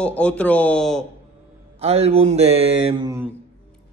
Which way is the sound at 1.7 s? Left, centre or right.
Right.